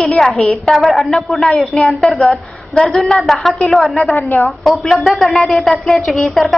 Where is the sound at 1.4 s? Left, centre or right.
Centre.